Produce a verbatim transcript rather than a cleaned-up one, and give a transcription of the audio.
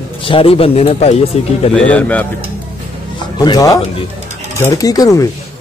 شہری بندے نیں بھائی، اسیں کی کریے؟ یار، میں اپنی हमजा यार، کی کروں میں؟